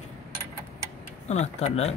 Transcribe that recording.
Anahtarla.